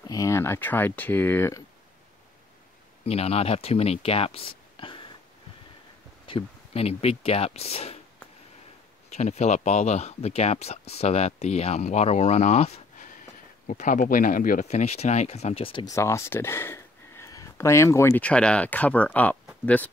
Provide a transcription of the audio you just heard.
And I tried to, not have too many gaps, too many big gaps. Trying to fill up all the gaps so that the water will run off. We're probably not going to be able to finish tonight because I'm just exhausted. But I am going to try to cover up this